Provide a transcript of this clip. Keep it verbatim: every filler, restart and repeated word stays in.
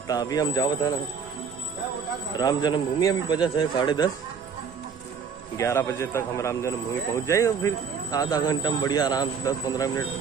तो अभी हम जावत है ना राम जन्मभूमि। अभी बजे है साढ़े दस, ग्यारह बजे तक हम राम जन्मभूमि पहुंच जाए और फिर आधा घंटा में बढ़िया आराम से दस पंद्रह मिनट।